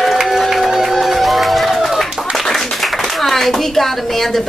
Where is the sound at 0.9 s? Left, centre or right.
Centre.